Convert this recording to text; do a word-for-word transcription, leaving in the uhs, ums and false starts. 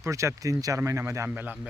पुढच्या तीन चार महिन्यामध्ये आंब्याला आंब्या.